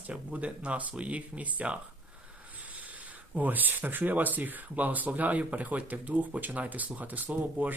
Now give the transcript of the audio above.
Буде на своїх місцях. Ось, так що я вас всіх благословляю, переходьте в дух, починайте слухати Слово Боже.